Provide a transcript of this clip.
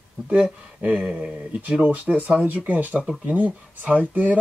で、一浪して再受験した時に最低。